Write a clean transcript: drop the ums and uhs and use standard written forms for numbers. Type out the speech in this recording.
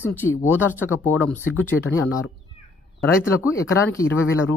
ఓదార్చకపోవడం సిగ్గుచేటని అన్నారు. రైతులకు ఎకరానికి 20,000.